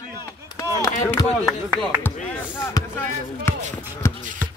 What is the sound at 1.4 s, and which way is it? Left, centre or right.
Speech, centre.